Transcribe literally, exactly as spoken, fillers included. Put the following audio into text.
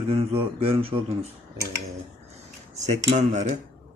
Gördüğünüz o görmüş olduğunuz e, sekmanları.